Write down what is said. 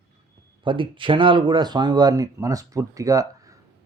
10 క్షణాలు కూడా స్వామివారిని మనస్ఫూర్తిగా.